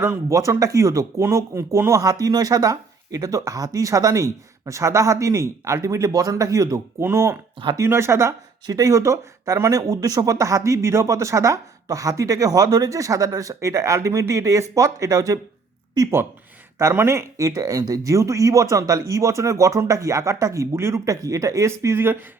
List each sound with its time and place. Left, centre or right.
0.3 s speech: right
2.2 s speech: right
7.0 s speech: right
8.6 s speech: right
16.0 s speech: right
16.7 s speech: right